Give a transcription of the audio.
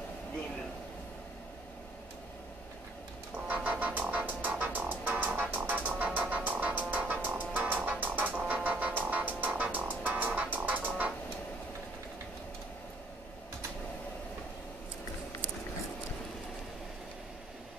Görüyorum.